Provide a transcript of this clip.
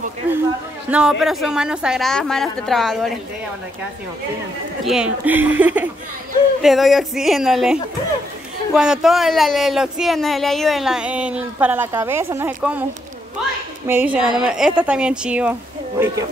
No, pero son manos sagradas, manos de trabajadores. ¿Quién? Te doy oxígeno, le. Cuando todo el oxígeno se le ha ido para la cabeza, no sé cómo. Me dicen la número. Esta está bien chivo.